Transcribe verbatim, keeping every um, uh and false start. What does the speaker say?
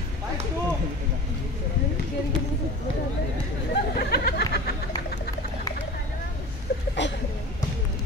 Five two.